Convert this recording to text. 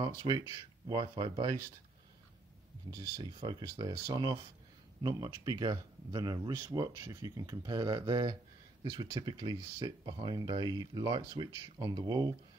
Smart switch, Wi-Fi based. You can just see focus there, Sonoff. Not much bigger than a wristwatch, if you can compare that there. This would typically sit behind a light switch on the wall.